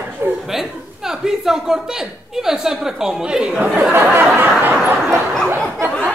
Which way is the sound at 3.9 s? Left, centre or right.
Right.